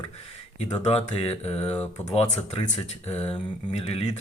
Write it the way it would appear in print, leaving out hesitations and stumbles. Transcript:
І додати по 20-30 мл.